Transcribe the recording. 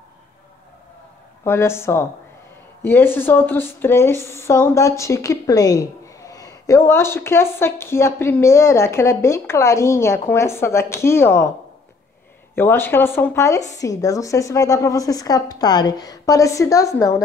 Olha só. E esses outros três são da Tic Play. Eu acho que essa aqui, a primeira, que ela é bem clarinha, com essa daqui, ó. Eu acho que elas são parecidas. Não sei se vai dar pra vocês captarem. Parecidas não, né?